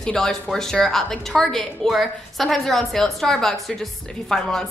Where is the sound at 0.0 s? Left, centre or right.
Centre.